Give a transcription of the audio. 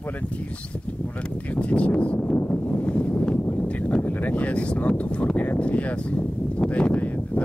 Volunteers, volunteer teachers. I will record this not to forget. Yes, they.